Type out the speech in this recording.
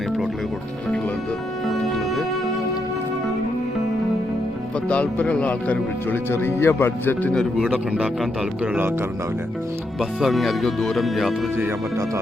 ഈ പ്ലോട്ടിലേക്ക് കൊടുത്തിട്ടുള്ളത്. അപ്പോൾ താല്പര്യമുള്ള ആൾക്കാർ വിളിച്ചോളി. ചെറിയ ബഡ്ജറ്റിന് ഒരു വീടൊക്കെ ഉണ്ടാക്കാൻ താല്പര്യമുള്ള ആൾക്കാരുണ്ടാവില്ലേ? ബസ് ഇറങ്ങി അധികം ദൂരം യാത്ര ചെയ്യാൻ പറ്റാത്ത.